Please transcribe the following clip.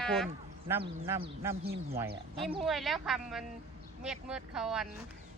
คนน้ำหิมห้วยอะ หิมห้วยแล้วคำมันเม็ดมืดเขาอัน